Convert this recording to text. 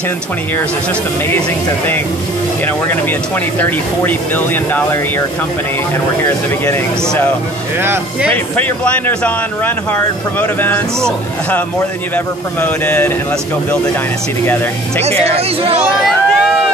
10, 20 years. It's just amazing to think, you know, we're going to be a 20, 30, $40 billion a year company, and we're here at the beginning. So put your blinders on, run hard, promote events more than you've ever promoted, and let's go build a dynasty together. Take care. Go Israel!